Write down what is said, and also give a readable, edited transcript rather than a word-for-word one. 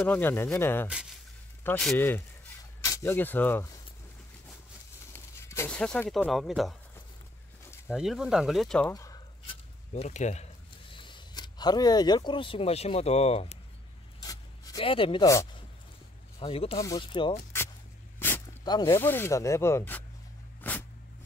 놓으면 내년에 다시 여기서 또 새싹이 또 나옵니다. 1분도 안 걸렸죠? 요렇게 하루에 10그루씩만 심어도 꽤 됩니다. 이것도 한번 보십시오. 딱 4번입니다. 4번.